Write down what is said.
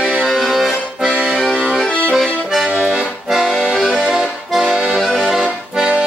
(no speech)